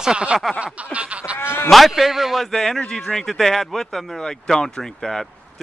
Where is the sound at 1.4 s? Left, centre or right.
Left.